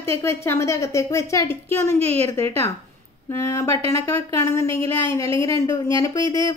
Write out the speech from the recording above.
അകത്തേക്ക് വെച്ചാൽ മതി. അകത്തേക്ക് വെച്ച് അടിക്കുകയൊന്നും ചെയ്യരുത് കേട്ടോ. ബട്ടണൊക്കെ വെക്കുകയാണെന്നുണ്ടെങ്കിൽ അതിന് അല്ലെങ്കിൽ രണ്ട്, ഞാനിപ്പോൾ ഇത്